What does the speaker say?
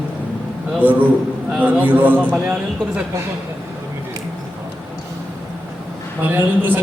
വേറൊരു hero. മലയാളികൾക്കൊരു set of.